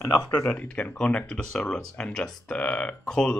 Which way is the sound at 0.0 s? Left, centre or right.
Left.